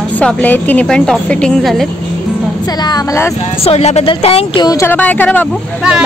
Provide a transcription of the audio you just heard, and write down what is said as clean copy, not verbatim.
सो आपले तिन्ही पण टॉप फिटिंग झालेत. चला, आम्हाला सोडल्याबद्दल thank you. चला, बाय करा बाबू.